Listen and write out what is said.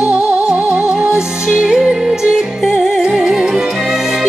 信じて。